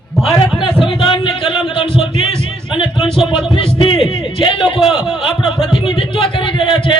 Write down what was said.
ભારતના સંવિધાનની કલમ 330 અને 332 થી જે લોકો આપણો પ્રતિનિધિત્વ કરી રહ્યા છે.